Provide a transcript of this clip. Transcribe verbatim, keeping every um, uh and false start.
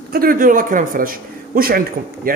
تقدروا ديروا la crème fraîche، واش عندكم يعني.